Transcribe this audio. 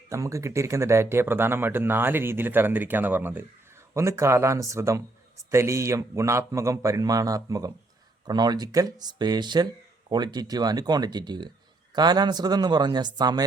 നമുക്ക് കിട്ടിയിരിക്കുന്ന ഡാറ്റയെ പ്രധാനമായിട്ടും നാല് രീതിയിൽ തരംതിരിക്കാന്ന് പറഞ്ഞത്. ഒന്ന് കാലാനുസൃതം, സ്ഥലീയം, ഗുണാത്മകം, പരിമാണാത്മകം. Chronological, spatial, qualitative and quantitative. കാലാനുസൃതം എന്ന് പറഞ്ഞ സമയ